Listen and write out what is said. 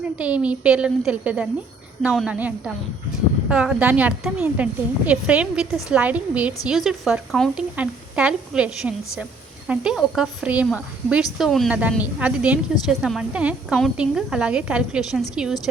అంటే ఏమి? పేర్లను తెలిపేదాన్ని నౌన్ అని అంటాము. దాని అర్థం ఏంటంటే, a frame with sliding beads used for counting and calculations. అంటే ఒక ఫ్రేమ్ బీడ్స్తో ఉన్నదాన్ని, అది దేనికి యూజ్ చేస్తామంటే కౌంటింగ్ అలాగే క్యాలిక్యులేషన్స్కి యూజ్.